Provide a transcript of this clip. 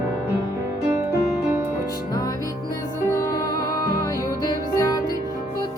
Хоч навіть не знаю, де взяти.